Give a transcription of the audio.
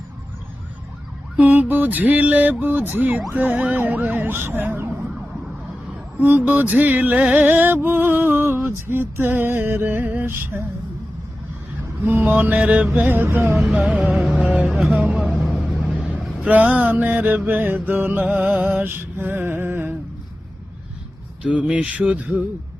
বুঝিলে বুঝিতে রে শ্যাম, বুঝিলে বুঝিতে রে শ্যাম, মনের বেদনা আমার প্রাণের বেদনা শ্যাম, তুমি শুধু।